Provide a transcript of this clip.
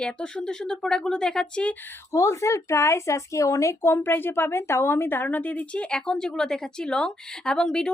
এত সুন্দর সুন্দর প্রোডাক্টগুলো দেখাচ্ছি, হোলসেল প্রাইস আজকে অনেক কম প্রাইসে পাবেন, তাও আমি ধারণা দিয়ে দিচ্ছি। এখন যেগুলো দেখাচ্ছি লং এবং ভিডিও।